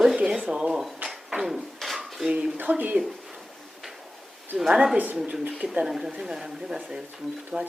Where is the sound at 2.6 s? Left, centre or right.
Right.